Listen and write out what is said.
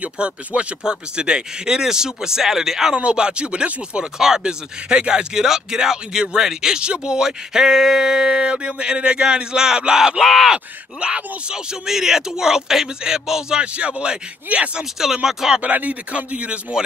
Your purpose. What's your purpose today? It is Super Saturday. I don't know about you, but this was for the car business. Hey guys, get up, get out, and get ready. It's your boy, Hail the Internet Guy, and he's live, live, live, live on social media at the world famous Ed Bozarth Chevrolet. Yes, I'm still in my car, but I need to come to you this morning.